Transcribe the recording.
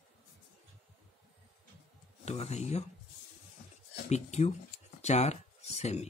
તો આ થઈ ગયો PQ 4 semi.